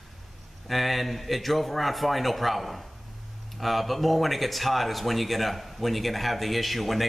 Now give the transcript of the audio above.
And it drove around fine, no problem. But more when it gets hot is when you're gonna have the issue when they